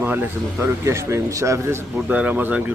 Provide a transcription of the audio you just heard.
Mahallesi Muhtarı Ökkeş Bey'in misafiriz. Burada Ramazan Gür.